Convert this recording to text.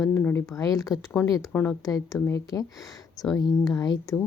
ಬಂದು ನೋಡಿ ಬಾಯಲ್ಲಿ ಕಚ್ಕೊಂಡು ಎತ್ಕೊಂಡು ಹೋಗ್ತಾಯಿತ್ತು ಮೇಕೆ. ಸೊ ಹಿಂಗಾಯಿತು.